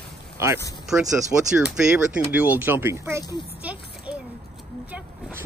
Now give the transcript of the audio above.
All right, Princess, what's your favorite thing to do while jumping? Breaking sticks and jumping.